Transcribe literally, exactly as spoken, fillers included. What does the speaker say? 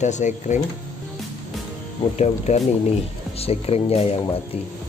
Ada sekring, mudah-mudahan ini sekringnya yang mati.